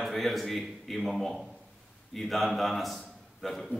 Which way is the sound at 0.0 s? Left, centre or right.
Centre.